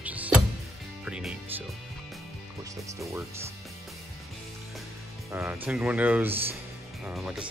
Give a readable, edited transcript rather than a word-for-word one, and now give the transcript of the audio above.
Which is pretty neat. So of course that still works. Tinted windows, like I